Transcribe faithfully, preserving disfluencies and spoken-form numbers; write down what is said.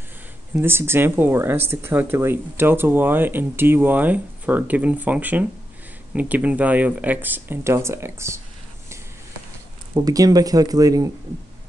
In this example, we're asked to calculate delta y and dy for a given function and a given value of x and delta x. We'll begin by calculating